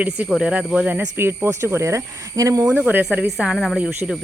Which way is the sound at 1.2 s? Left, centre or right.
Right.